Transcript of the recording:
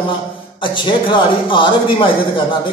اچھے کھلاڑی ہر اک دی میں عزت کرنا۔